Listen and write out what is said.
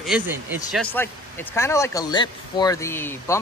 Isn't. It's just like, it's kind of like a lip for the bumper.